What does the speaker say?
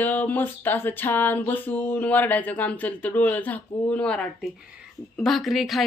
मस्त असं छान बसून वरडायचं काम चालतं, डोळं झाकून वराडते. भाकरी खाय.